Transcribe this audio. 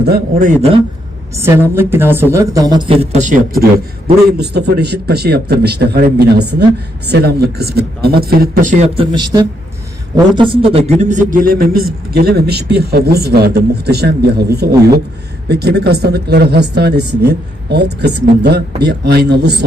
Orayı da selamlık binası olarak Damat Ferit Paşa yaptırıyor. Burayı Mustafa Reşit Paşa yaptırmıştı harem binasını. Selamlık kısmı Damat Ferit Paşa yaptırmıştı. Ortasında da günümüze gelememiş bir havuz vardı. Muhteşem bir havuzu, o yok. Ve Kemik Hastalıkları Hastanesi'nin alt kısmında bir aynalı